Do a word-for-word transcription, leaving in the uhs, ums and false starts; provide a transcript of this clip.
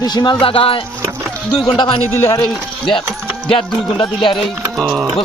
সীমাল জায়গায় দুই ঘন্টা পানি দিলে হারে, দেড় দুই ঘন্টা দিলে হারে।